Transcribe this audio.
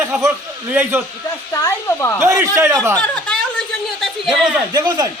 কাপড় লই আইছত। ইটা স্টাইল বাবা। তোর স্টাইল আবার। তোর হতায়ও লইছইন নি ওটা ছিড়া। দেখো চাই, দেখো চাই।